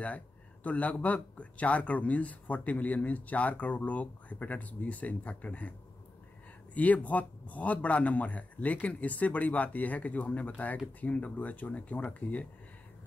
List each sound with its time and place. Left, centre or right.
0.7 s a man's voice: left